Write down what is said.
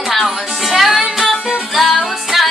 I was tearing off your blouse. Now.